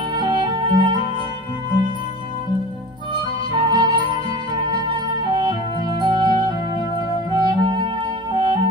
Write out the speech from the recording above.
(no speech)